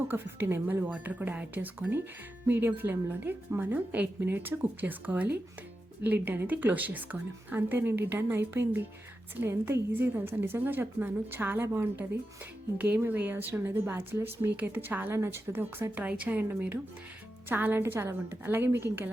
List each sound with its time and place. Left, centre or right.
0.1 s a woman's voice: right
0.9 s a woman's voice: centre
16.0 s a woman's voice: centre